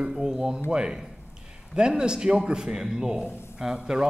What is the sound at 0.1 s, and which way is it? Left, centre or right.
A man's voice, centre.